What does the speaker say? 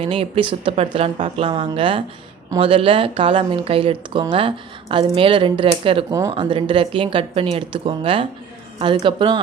மீனை எப்படி சுத்தப்படுத்தலான்னு பார்க்கலாம் வாங்க. முதல்ல காளா மீன் கையில் எடுத்துக்கோங்க. அது மேலே 2 ரெக்கை இருக்கும். அந்த 2 ரெக்கையும் கட் பண்ணி எடுத்துக்கோங்க. அதுக்கப்புறம்.